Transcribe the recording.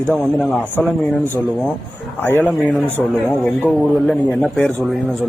இதை வந்து நாங்கள் அசல மீனுன்னு சொல்லுவோம், அயல மீனுன்னு சொல்லுவோம். உங்கள் ஊர்களில் நீங்கள் என்ன பேர் சொல்லுவீங்கன்னு.